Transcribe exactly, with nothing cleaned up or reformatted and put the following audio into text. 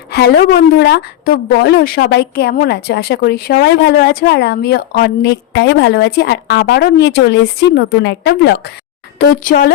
Hello বন্ধুরা, তো বলো সবাই কেমন আছো? আশা করি সবাই ভালো আছো, আর আমিও অনেকটাই ভালো আছি। আর আবারও নিয়ে চলে এসেছি নতুন একটা ব্লগ। তো চলো।